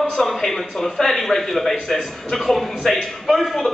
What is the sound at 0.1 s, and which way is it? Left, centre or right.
A man's voice, centre.